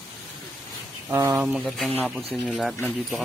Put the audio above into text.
Magandang hapon sa inyo lahat. Nandito.